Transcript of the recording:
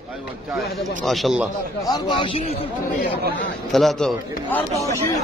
ما شاء الله. 24 300. 3. 24.